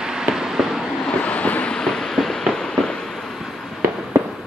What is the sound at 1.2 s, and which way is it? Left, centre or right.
Waves, left.